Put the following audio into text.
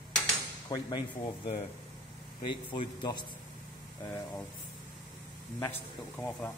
Quite mindful of the brake fluid dust or mist that will come off of that.